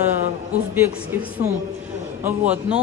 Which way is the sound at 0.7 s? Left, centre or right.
Centre.